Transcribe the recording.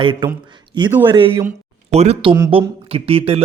ആയിട്ടും ഇതുവരെയും ഒരു തുമ്പും കിട്ടിയിട്ടില്ല.